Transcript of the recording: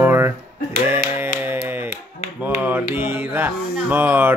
Yay. Mordida, mordida.